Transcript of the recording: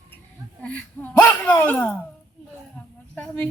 হক মাওলা। আমার স্বামী।